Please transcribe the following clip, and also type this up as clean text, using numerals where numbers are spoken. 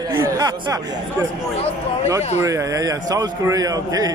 South Korea. North Korea, yeah, South Korea, okay.